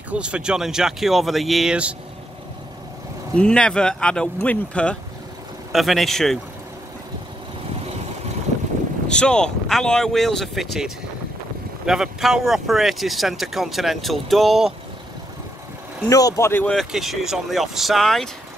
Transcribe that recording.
Vehicles for John and Jackie over the years. Never had a whimper of an issue. So, alloy wheels are fitted. We have a power operated centre continental door. No bodywork issues on the offside.